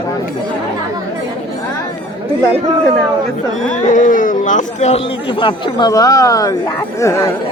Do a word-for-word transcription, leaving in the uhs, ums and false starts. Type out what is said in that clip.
লাস্টে আসলে কি পারছো না ভাই?